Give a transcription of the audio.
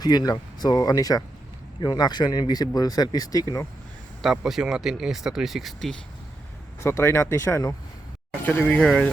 Yun lang. So ano siya? Yung Action Invisible Selfie Stick, no? Tapos yung ating Insta360. So try natin siya, no? Actually, we here.